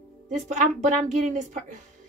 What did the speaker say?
But I'm getting this part.